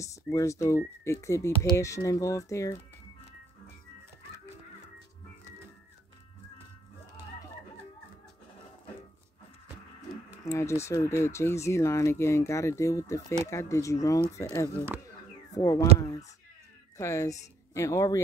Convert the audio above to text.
Whereas though it could be passion involved there. And I just heard that Jay-Z line again. Gotta deal with the fact I did you wrong forever. Four Wands. Because in all